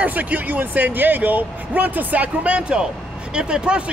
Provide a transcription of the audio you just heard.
Persecute you in San Diego, run to Sacramento. If they persecute